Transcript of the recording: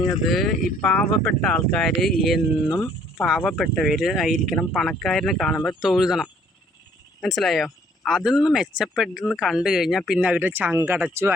ഈ പാവപ്പെട്ട ആൾക്കാർ എന്നും പാവപ്പെട്ടവർ ആയിരിക്കണം. പണക്കാരനെ കാണുമ്പോൾ തൊഴുതണം. മനസ്സിലായോ? അതൊന്ന് മെച്ചപ്പെട്ടെന്ന് കണ്ടു കഴിഞ്ഞാൽ പിന്നെ അവരുടെ ചങ്കടച്ചു.